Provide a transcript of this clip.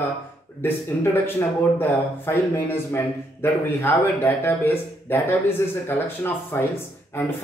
This introduction about the file management, that we have a database. Database is a collection of files, and